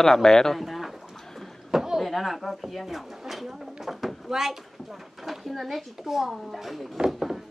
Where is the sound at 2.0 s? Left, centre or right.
Centre.